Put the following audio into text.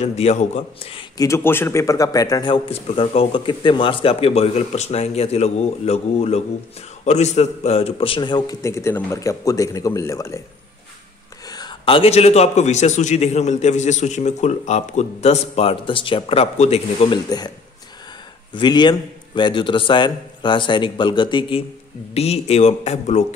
दिया होगा कि जो क्वेश्चन पेपर का पैटर्न है वो किस प्रकार का होगा, कितने मार्क्स के आपके बहुविकल्प प्रश्न आएंगे, अति लघु, लघु, लघु और विस्तृत जो प्रश्न है वो कितने कितने नंबर के आपको देखने को मिलने वाले हैं। आगे चले तो आपको विषय सूची देखने को मिलती है। विषय सूची में कुल आपको 10 पार्ट, 10 चैप्टर आपको देखने को मिलते हैं। विलयन, वैद्युत रसायन, रासायनिक बलगतिकी, डी एवं एफ ब्लॉक।